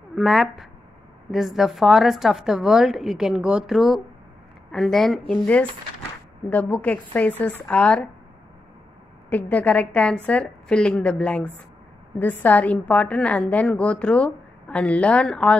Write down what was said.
Map. This is the forest of the world. You can go through, and then in this the book exercises are tick the correct answer, filling the blanks. These are important, and then go through and learn all.